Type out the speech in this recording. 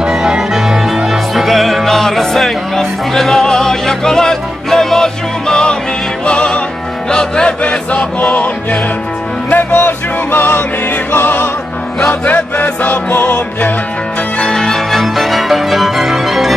Studená rosenka, studená jako led, nemůžu, mamila, na tebe zapomnět. Nemůžu, mamila, na tebe zapomnět.